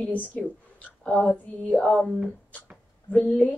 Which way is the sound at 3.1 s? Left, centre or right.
Centre.